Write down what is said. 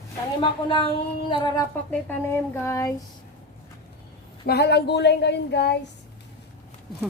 Tanim ako ng nararapat na tanim, guys. Mahal ang gulay ngayon, guys.